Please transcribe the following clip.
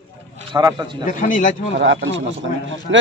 8:30 chini. Thani lai thang. 8:30 ni simi sokphaimani.